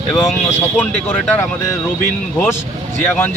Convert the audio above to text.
এবং স্বপন ডেকোরেটর আমাদের রবীন ঘোষ জিয়াগঞ্জ।